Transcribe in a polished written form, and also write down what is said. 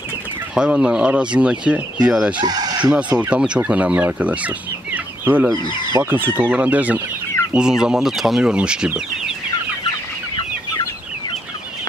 Hayvanların arasındaki hiyerarşi. Kümes ortamı çok önemli arkadaşlar. Böyle bakın süt olan dersin uzun zamandır tanıyormuş gibi.